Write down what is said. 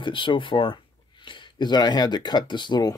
It so far is that I had to cut this little